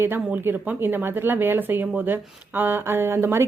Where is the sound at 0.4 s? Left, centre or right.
Right.